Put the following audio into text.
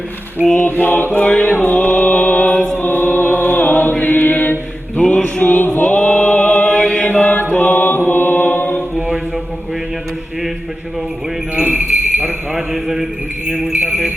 Упокой, Господи, душу воїна Твого. Ой, за упокоєння душі спочилого воїна Аркадія, за відпущення йому всякої.